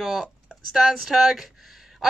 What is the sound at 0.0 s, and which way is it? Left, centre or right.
A woman's voice, centre.